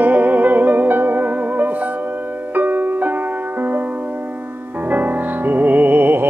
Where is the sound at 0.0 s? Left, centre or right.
Right.